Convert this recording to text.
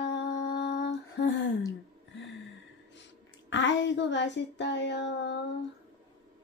아이고, 맛있어요.